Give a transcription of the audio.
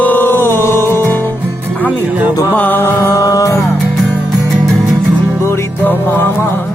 আমি তোমার সুন্দরীতম আমার।